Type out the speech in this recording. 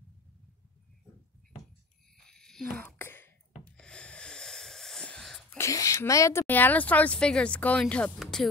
Okay. My Allosaurus figure is going to